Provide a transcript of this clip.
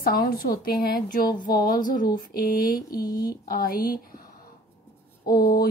sounds होते हैं जो वॉवल्स हरूफ A, E, I, O,